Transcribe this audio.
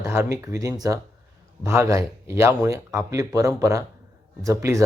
धार्मिक विधींचा भाग आहे. यामुळे आपली परंपरा जपली जाते.